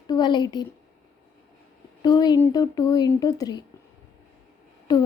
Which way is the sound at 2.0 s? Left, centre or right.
Centre.